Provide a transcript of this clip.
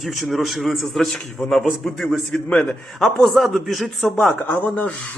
Дівчини розширилися зрачки, вона возбудилась від мене, а позаду біжить собака, а вона.